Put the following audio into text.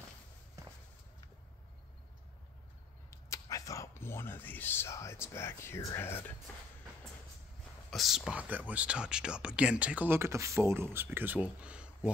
I thought one of these sides back here had a spot that was touched up. Again, take a look at the photos because we'll